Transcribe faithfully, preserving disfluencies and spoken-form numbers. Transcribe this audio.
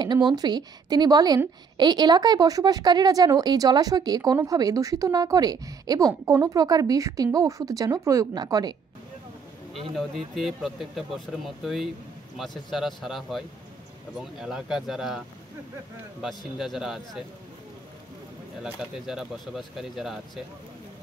মন্ত্রী তিনি বলেন, এই এলাকায় বসবাসকারীরা যেন এই জলাশয়কে কোনোভাবে দূষিত না করে এবং কোনো প্রকার বিষ কিংবা ওষুধ যেন প্রয়োগ না করে। এই নদীতে প্রত্যেকটা বছরের মতোই মাছের চারা ছাড়া হয় এবং এলাকা যারা বাসিন্দা যারা আছে, এলাকাতে যারা বসবাসকারী যারা আছে।